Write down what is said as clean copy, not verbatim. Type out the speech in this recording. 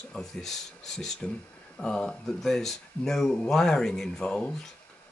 Of this system are that there's no wiring involved.